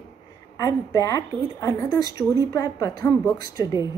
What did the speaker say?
I'm back with another story by Pratham Books today.